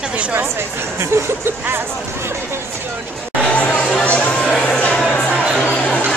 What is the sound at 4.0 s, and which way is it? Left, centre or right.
Speech, left.